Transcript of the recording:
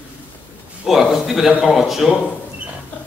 Ora, questo tipo di approccio